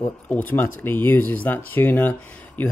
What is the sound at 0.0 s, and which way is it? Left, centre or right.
Speech, left.